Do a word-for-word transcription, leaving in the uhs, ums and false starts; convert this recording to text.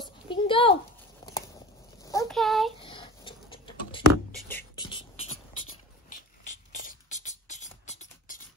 You can go. Okay.